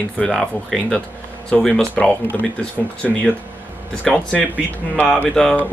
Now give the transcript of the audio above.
Kennfelder einfach geändert, so wie wir es brauchen, damit es funktioniert. Das Ganze bieten wir auch wieder.